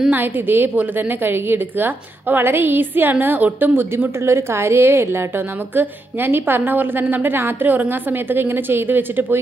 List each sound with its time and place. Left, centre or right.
0.1 s a woman's voice: right